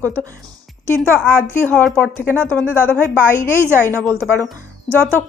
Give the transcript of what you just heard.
করতো। কিন্তু আদ্রি হওয়ার পর থেকে না তোমাদের দাদাভাই বাইরেই যায় না বলতে পারো। যত।